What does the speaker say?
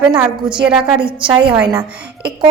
আর গুছিয়ে রাখার ইচ্ছাই হয় না।